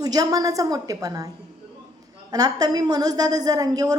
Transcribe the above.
तुझ्या मनाचा मोठेपणा आहे. आणि आत्ता मी मनोजदादा जरांगेवर.